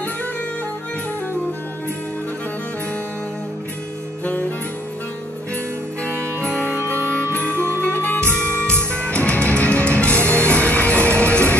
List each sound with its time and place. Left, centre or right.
4.2 s music: left
6.0 s music: right
8.0 s music: left
8.6 s music: right
9.1 s music: left